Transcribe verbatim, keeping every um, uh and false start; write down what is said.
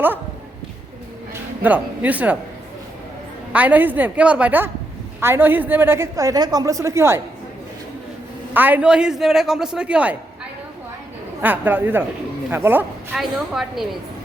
বলো। দাঁড়াও, you stand up. I know his name. কে পারবা এটা? I know his name, এটাকে এটাকে কমপ্লেক্স হলে কি হয়? I know his name, এটাকে কমপ্লেক্স হলে কি হয়? হ্যাঁ, দাঁড়াও, দাঁড়াও, হ্যাঁ, বলো। I know what name is.